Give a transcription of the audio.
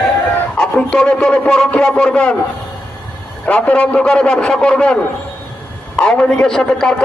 আপনি তলে তলে পরকীয়া করবেন, রাতের অন্ধকারে ব্যবসা করবেন, আওয়ামী লীগের সাথে কার।